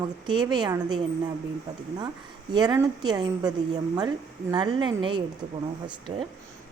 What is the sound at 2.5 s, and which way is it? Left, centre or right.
A woman's voice, centre.